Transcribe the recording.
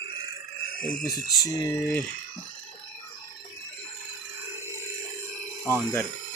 LP சுவிட்சு இந்த இருக்கு.